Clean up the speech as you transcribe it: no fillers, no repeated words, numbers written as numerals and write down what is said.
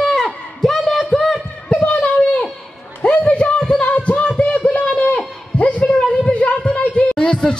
Gelê Kurd bibana wê hilbijartina 4 Gulanê hilbijartinekî.